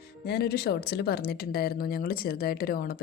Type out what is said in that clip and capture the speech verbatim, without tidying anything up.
ഞാനൊരു ഷോർട്സിൽ പറഞ്ഞിട്ടുണ്ടായിരുന്നു, ഞങ്ങൾ ചെറുതായിട്ടൊരു ഓണ.